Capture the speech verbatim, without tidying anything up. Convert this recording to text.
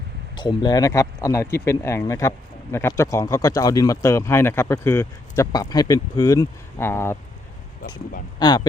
ถมแล้วนะครับ อันไหนที่เป็นแอ่งนะครับนะครับ เจ้าของเขาก็จะเอาดินมาเติมให้นะครับ ก็คือจะปรับให้เป็นพื้นอ่า ปัจจุบัน อ่า